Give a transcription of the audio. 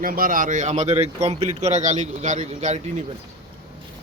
Number. আর আমাদের এই complete করা গাড়িটি নেবেন।